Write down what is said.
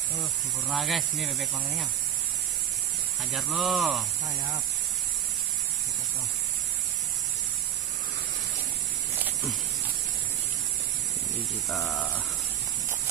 Sempurna guys, ini bebek panggangnya. Hajar lo. Sayap. Ini kita.